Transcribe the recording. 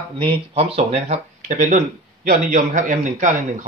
นี่พร้อมส่งเลยนะครับ จะเป็นรุ่นยอดนิยมครับ M1911